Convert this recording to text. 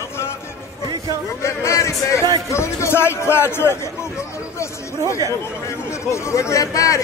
Work that body, baby. Tight, Patrick. Work that body.